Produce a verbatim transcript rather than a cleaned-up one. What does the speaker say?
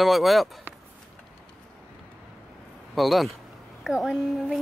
The right way up. Well done. Got one.